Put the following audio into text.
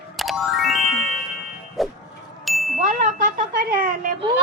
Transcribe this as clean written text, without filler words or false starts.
বলো কত করে লেবু?